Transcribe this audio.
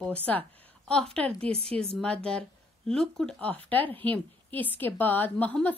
पोसा। After this, his mother looked after him. इसके बाद मोहम्मद।